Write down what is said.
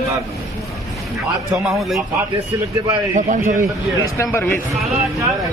છ માં હું લઈ. 5 એસી લખજે ભાઈ. 20 નંબર 20.